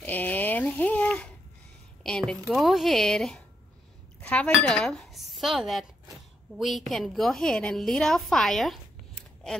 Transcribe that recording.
And here, and go ahead, cover it up so that we can go ahead and lit our fire. And